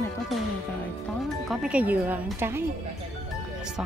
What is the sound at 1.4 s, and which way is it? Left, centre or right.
Speech, centre.